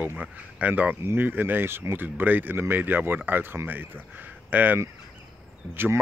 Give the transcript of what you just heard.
En dan nu ineens moet het breed in de media worden uitgemeten. En